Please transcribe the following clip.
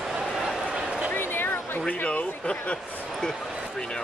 Green Arrow. Greedo. Green Arrow.